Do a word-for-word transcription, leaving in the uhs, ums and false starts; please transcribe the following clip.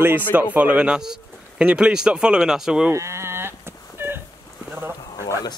Please stop following us. Can you please stop following us or we'll... Alright, let's.